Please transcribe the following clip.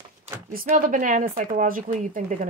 You smell the banana, psychologically, you think they're going